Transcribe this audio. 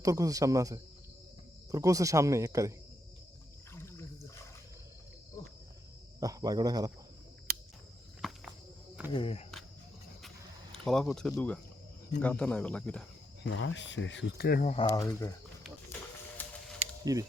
তোর কোচের সামনে আছে, তোর কোচের সামনে একবারে। আহ, ভাগ্যটা খারাপ। ফলা পড়ছে দুগা গাতা নাই বেলা কিটা। কি রে?